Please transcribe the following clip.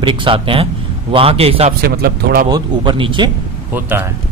BRICS आते हैं, वहाँ के हिसाब से मतलब थोड़ा बहुत ऊपर नीचे होता है।